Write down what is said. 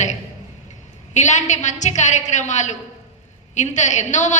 ఇలాంటి మంచి కార్యక్రమాలు ఇంత ఎన్నో.